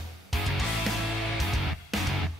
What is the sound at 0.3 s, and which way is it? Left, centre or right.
Music, centre.